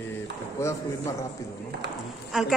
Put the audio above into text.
Pueda fluir más rápido, ¿no?